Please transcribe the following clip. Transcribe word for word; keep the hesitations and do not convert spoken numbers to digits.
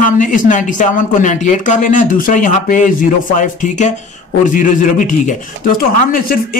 हमने इस सत्तानवे को अट्ठानवे कर लेना है। दूसरा यहाँ पे जीरो फाइव ठीक है और जीरो जीरो भी ठीक है। दोस्तों हमने सिर्फ।